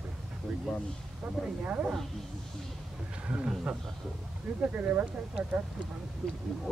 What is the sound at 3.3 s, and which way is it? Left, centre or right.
Speech, right.